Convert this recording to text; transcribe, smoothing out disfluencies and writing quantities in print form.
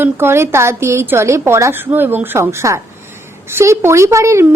করে তা দিয়েই চলে পড়াশুনো এবং সংসার। সেই পরিবারের।